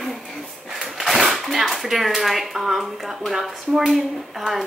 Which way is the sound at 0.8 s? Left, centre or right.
Centre.